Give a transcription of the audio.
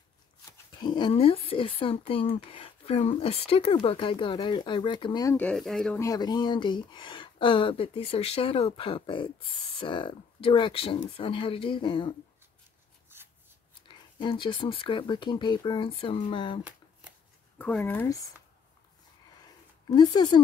Okay, and this is something from a sticker book I got. I recommend it. I don't have it handy. But these are shadow puppets, directions on how to do that. And just some scrapbooking paper and some corners. And this isn't